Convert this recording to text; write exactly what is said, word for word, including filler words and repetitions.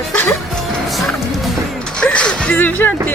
Bizim şantiye.